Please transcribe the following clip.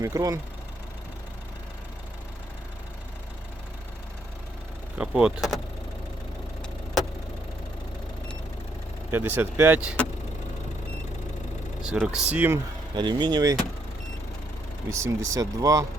Мікрон. Капот 55, 47, алюмінієвий, 82.